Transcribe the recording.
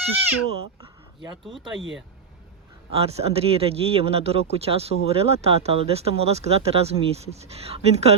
Чи що? Я тут, а є. Андрій радіє, вона до року часу говорила тата, але десь там могла сказати раз в місяць. Він каже,